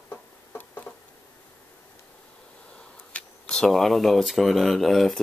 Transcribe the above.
So I don't know what's going on. If